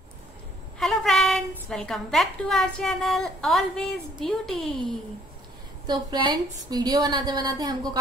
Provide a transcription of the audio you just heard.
Hello friends, welcome back to our channel always beauty. तो friends, video बनाते बनाते हमको।